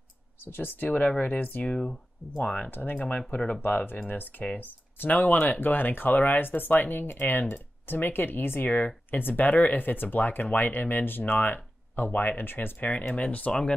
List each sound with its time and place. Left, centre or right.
0.5 s speech: left
1.7 s speech: centre
3.6 s speech: left
8.6 s speech: left
13.5 s speech: centre